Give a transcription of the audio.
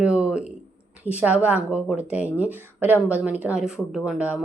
ഒരു ഇശാ ബാങ്കൊക്കെ കൊടുത്തു കഴിഞ്ഞ് ഒരു 9 മണിക്കാണ് അവർ ഫുഡ് കൊണ്ടുപോകാൻ.